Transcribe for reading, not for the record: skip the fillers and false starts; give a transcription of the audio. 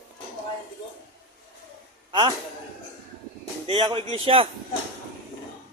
Ha? Hindi ako iglesia.